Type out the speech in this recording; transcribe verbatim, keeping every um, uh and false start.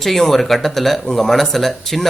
நிச்சயம் ஒரு கட்டத்துல உங்க மனசுல சின்ன.